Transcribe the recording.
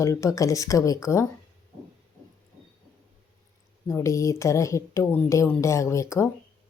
ಸ್ವಲ್ಪ ಕಲಿಸ್ಕೋಬೇಕು. ನೋಡಿ, ಈ ಥರ ಹಿಟ್ಟು ಉಂಡೆ ಉಂಡೆ ಆಗಬೇಕು.